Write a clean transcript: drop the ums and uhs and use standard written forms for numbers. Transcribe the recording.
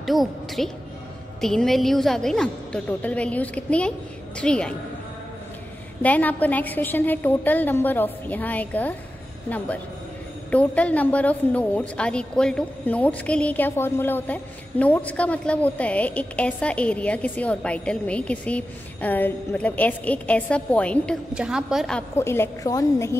2 3, तीन वैल्यूज़ आ गई ना, तो टोटल वैल्यूज़ कितनी आई, 3 आई। Then आपका नेक्स्ट क्वेश्चन है total number of, यहाँ आएगा number, total number of nodes are equal to, nodes के लिए क्या फॉर्मूला होता है, नोड्स का मतलब होता है एक ऐसा एरिया किसी ऑर्बिटल में, किसी मतलब एक ऐसा पॉइंट जहाँ पर आपको इलेक्ट्रॉन नहीं।